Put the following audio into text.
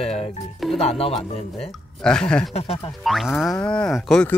여기. 이러다 안 나오면 안 되는데. 아, 거기.